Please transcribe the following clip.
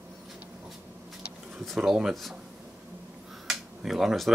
Het vooral met die lange.